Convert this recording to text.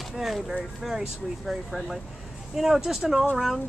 Very, very, very sweet, very friendly. You know, just an all-around